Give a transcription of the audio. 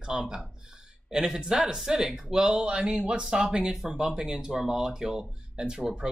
Compound. And if it's that acidic, well, I mean, what's stopping it from bumping into our molecule and through a